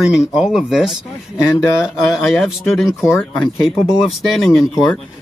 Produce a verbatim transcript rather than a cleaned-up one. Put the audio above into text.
Streaming all of this, and uh, I have stood in court. I'm capable of standing in court.